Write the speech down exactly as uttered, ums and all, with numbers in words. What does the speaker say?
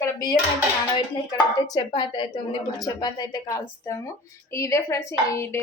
ఇక్కడ బియ్యం అయితే నానబెట్టిన, ఇక్కడ అయితే చపాతి అయితే ఉంది. ఇప్పుడు చపాతి అయితే కాలుస్తాము. ఇదే ఫ్రెండ్స్ ఈ.